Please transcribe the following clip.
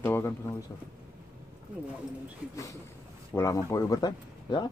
Tawagan po ng sir. Ano ba mo schedule, sir? Wala man po overtime. Yeah.